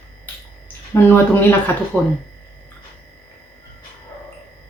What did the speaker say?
มันนัวตรงนี้แหละค่ะทุกคน